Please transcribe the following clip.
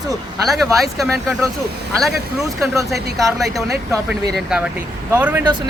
అలాగే voice command controls, అలాగే cruise controls అయితే ఈ కార్లో అయితే ఉన్నాయి. Top end variant కాబట్టి పవర్ విండోస్ ఉన్నాయి.